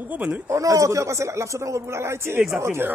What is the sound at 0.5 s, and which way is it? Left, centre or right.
Speech, right.